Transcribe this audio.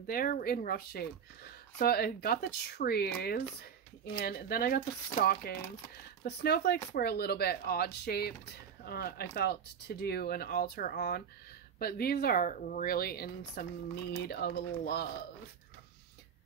They're in rough shape. So I got the trees, and then I got the stockings. The snowflakes were a little bit odd shaped, I felt, to do an altar on, but these are really in some need of love.